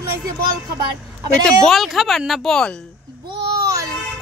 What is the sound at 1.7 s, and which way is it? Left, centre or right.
Speech, centre.